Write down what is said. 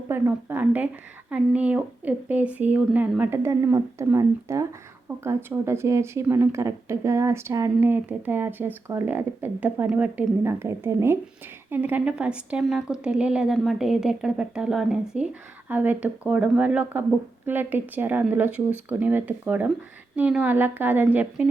Open అంటే అన్నీ విప్పేసి ఉన్నాయన్నమాట. దాన్ని మొత్తం అంతా ఒక చోట చేర్చి మనం కరెక్ట్గా ఆ స్టాండ్ని అయితే తయారు చేసుకోవాలి. అది పెద్ద పని పట్టింది నాకైతేనే, ఎందుకంటే ఫస్ట్ టైం నాకు తెలియలేదన్నమాట ఏది ఎక్కడ పెట్టాలో అనేసి. అవి వెతుక్కోవడం, వాళ్ళు ఒక బుక్లెట్ ఇచ్చారు, అందులో చూసుకుని వెతుక్కోవడం. నేను అలా కాదని చెప్పి.